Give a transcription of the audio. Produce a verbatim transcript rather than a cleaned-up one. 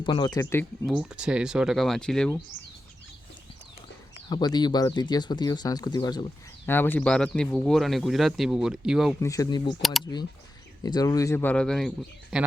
પણ authentic book છે, એ સો ટકા વાંચી લેવું. આ પતી ગયું ભારતનો ઇતિહાસ, પતી ગયો સાંસ્કૃતિક વારસો. એના પછી ભારતની ભૂગોળ અને ગુજરાતની ભૂગોળ, યુવા ઉપનિષદની બુક વાંચવી એ જરૂરી છે ભારતની. એના.